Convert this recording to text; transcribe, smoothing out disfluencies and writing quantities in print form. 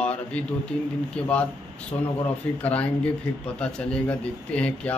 और अभी 2-3 दिन के बाद सोनोग्राफी कराएंगे, फिर पता चलेगा, देखते हैं क्या।